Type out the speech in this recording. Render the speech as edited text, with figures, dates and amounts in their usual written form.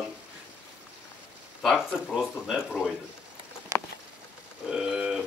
Так це просто не пройде.